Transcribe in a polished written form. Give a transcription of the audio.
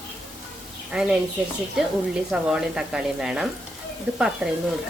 അതിനനുസരിച്ചിട്ട് ഉള്ളി, സവാളയും തക്കാളിയും വേണം. ഇതിപ്പോൾ അത്രയൊന്നും.